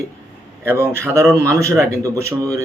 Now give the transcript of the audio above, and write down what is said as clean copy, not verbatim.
এবং সাধারণ মানুষেরা কিন্তু বৈষম্য।